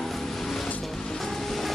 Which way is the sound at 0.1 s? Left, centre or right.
Centre.